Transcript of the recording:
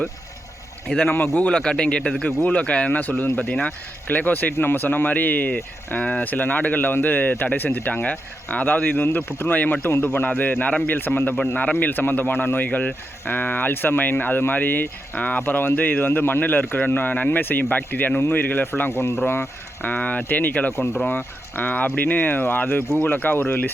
இதை நம்ம கூகுள் அக்காட்டையும் கேட்டதுக்கு கூகுள் அக்கா என்ன சொல்லுதுன்னு பார்த்தீங்கன்னா, கிளைகோசைட் நம்ம சொன்ன மாதிரி சில நாடுகளில் வந்து தடை செஞ்சுட்டாங்க. அதாவது இது வந்து புற்றுநோயை மட்டும் உண்டு பண்ணாது, நரம்பியல் சம்மந்தமான நோய்கள், அல்சமைன் அது மாதிரி, அப்புறம் வந்து இது வந்து மண்ணில் இருக்கிற நன்மை செய்யும் பாக்டீரியா நுண்ணுயிர்களை ஃபுல்லாக கொன்றும், தேனீக்களை கொன்றும் அப்படின்னு அது கூகுள் அக்கா ஒரு லிஸ்ட்.